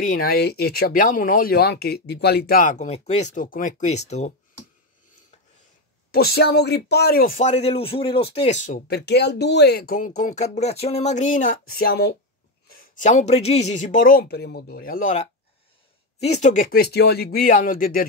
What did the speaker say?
E ci abbiamo un olio anche di qualità come questo, possiamo grippare o fare delle usure lo stesso, perché al 2 con carburazione magrina siamo precisi, si può rompere il motore. Allora, visto che questi oli qui hanno il detergente